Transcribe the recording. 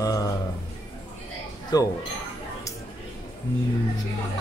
どう？